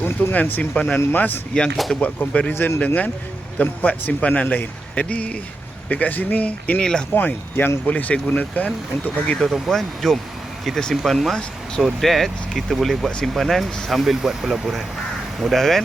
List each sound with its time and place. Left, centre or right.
0.0 s speech: left
1.7 s speech: centre
2.0 s a man's voice: left
2.5 s speech: left
2.8 s a man's voice: left
6.7 s speech: centre
7.1 s speech: left
7.9 s a man's voice: left
9.6 s speech: centre